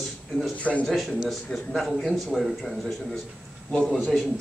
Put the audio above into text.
In this transition, this metal insulator transition, this localization.